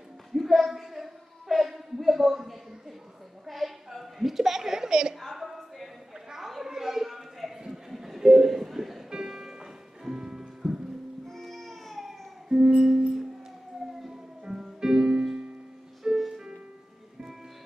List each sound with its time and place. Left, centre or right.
0.3 s a sound: centre
5.2 s a sound: centre
7.9 s music: centre
10.6 s music: centre
12.4 s music: right
14.6 s music: centre